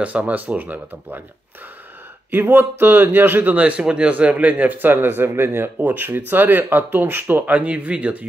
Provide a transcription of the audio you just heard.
Самая сложная в этом плане. И вот неожиданное сегодня заявление, официальное заявление от Швейцарии о том, что они видят